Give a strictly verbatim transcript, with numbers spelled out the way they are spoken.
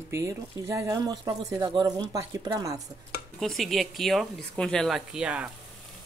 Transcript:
Tempero. E já já eu mostro pra vocês. Agora vamos partir pra massa. Consegui aqui, ó, descongelar aqui a...